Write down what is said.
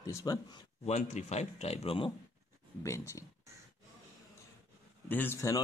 This one, 1,3,5 tribromobenzene. This is phenol